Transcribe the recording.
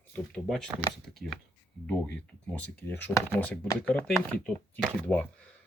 Тобто, бачите, ось такі от довгі тут носики. Якщо тут носик буде коротенький, то тільки два.